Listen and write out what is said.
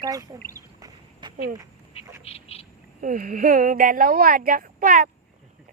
Guys. Dalawa, jackpot.